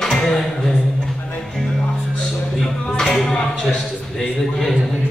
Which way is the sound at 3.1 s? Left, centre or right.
Centre.